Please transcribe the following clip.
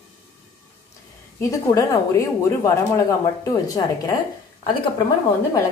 இது கூட நான் ஒரே ஒரு வரமிளகா மட்டும் வச்சு அரைக்கிறேன். அதுக்கப்புறமா நம்ம வந்து மிளகாய்.